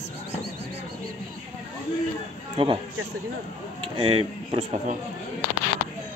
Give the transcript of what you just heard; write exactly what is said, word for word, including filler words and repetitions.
Όπα. Και αυτό κοινό. Ε, προσπαθώ.